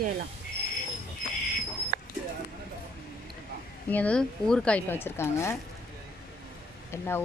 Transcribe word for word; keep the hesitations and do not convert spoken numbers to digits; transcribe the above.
இங்கே வந்து ஊறுகாய் ஐட்டம் வச்சுருக்காங்க. எல்லா.